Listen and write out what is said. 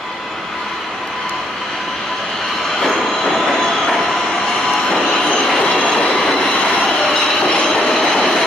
(no speech)